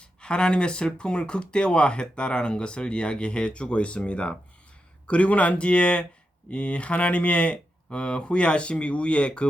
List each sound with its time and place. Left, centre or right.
0.0 s speech: left